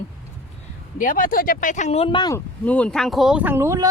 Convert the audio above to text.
เดี๋ยวป้าทวดจะไปทางนู้นบ้าง นู่นทางโค้งทางนู้นเล